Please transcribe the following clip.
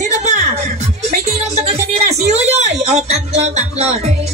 Sino pa? May tingog na kaganina si Yuyoy. O, tatlo, tatlo.